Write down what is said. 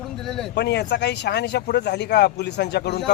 दिलेले आहेत. पण याचा काही शहानिशा पुढे झाली का पोलिसांच्याकडून का?